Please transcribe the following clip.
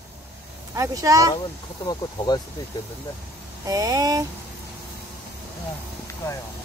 아, good shot. 바람은 커트 맞고 더 갈 수도 있겠는데. 네. 가요.